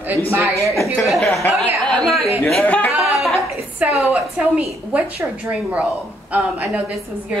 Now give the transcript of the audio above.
Admire, if you will. Oh yeah, I'm on it. Yeah. So tell me, what's your dream role? I know this was your